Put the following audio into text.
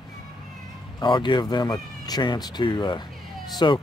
I'll give them a chance to soak